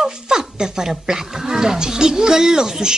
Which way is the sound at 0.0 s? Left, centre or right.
Centre.